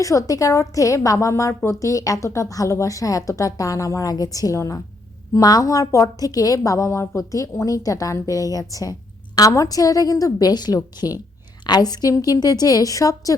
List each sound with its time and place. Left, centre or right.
0.0 s a woman's voice: left